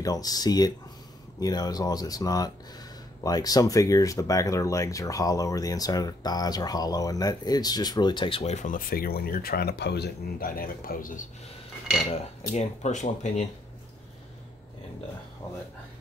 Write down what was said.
Don't see it, you know, as long as it's not like some figures, the back of their legs are hollow or the inside of their thighs are hollow, and that it's just really takes away from the figure when you're trying to pose it in dynamic poses. But again, personal opinion and all that.